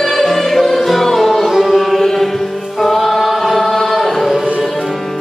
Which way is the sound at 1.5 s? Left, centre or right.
Centre.